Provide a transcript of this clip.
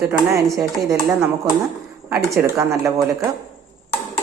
അതിന് ശേഷം ഇതെല്ലാം നമുക്കൊന്ന് അടിച്ചെടുക്കാം നല്ലപോലൊക്കെ.